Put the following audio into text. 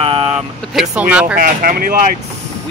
The pixel mapper. This wheel has how many lights?